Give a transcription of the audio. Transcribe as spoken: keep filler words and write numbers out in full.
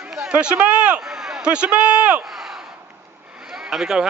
Push him out! Push him out! And we go.